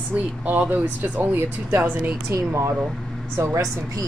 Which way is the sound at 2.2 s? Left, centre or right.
Right.